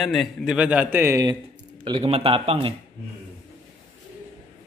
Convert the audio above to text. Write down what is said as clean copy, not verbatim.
Yan eh. Di ba dati eh, talaga matapang eh.